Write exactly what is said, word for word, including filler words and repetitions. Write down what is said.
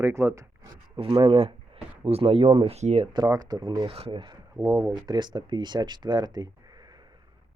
Наприклад, в мене у знайомих є трактор, в них Ловол триста п'ятдесят чотири.